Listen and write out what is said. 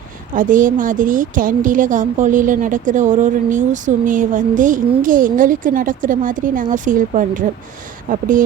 அதே மாதிரி கேண்டியில் கம்போலியில் நடக்கிற ஒரு ஒரு நியூஸுமே வந்து இங்கே எங்களுக்கு நடக்கிற மாதிரி நாங்கள் ஃபீல் பண்ணுறோம். அப்படி.